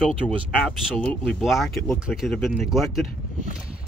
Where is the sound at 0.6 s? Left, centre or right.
Centre.